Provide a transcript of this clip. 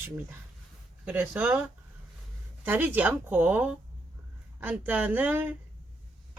입니다. 그래서 다리지 않고 안단을.